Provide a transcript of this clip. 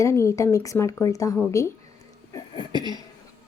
ನೀಟಾಗಿ ಮಿಕ್ಸ್ ಮಾಡ್ಕೊಳ್ತಾ ಹೋಗಿ.